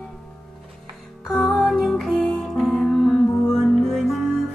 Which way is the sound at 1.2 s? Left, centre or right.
Centre.